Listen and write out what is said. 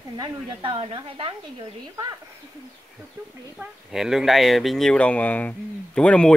Thì nó nuôi cho tờ nữa hay bán cho vừa rỉ quá. Chút chút rỉ quá. Hiện lương đây bao nhiêu đâu mà. Chú nó mua.